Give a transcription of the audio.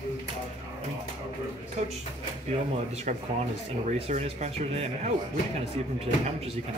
Coach Bielema described Quan as an eraser in his presser today. I mean, what did you kind of see from today? How much does he kind of